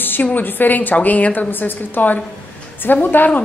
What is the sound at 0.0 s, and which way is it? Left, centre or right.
A woman's voice, left.